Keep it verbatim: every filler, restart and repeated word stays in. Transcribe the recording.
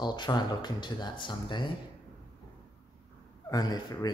I'll try and look into that someday. Only if it really